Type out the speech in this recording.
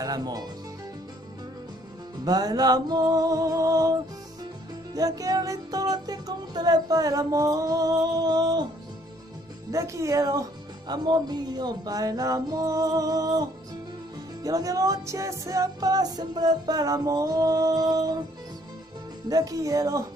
Bailamos, bailamos, de aquel te conté bailamos, te quiero, amor mío, bailamos. Quiero que noche sea para siempre, bailamos. Te quiero.